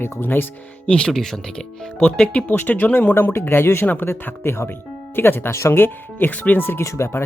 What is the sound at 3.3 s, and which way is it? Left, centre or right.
Speech, left.